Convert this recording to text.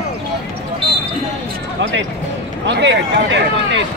Counted. Counted. Counted. Counted.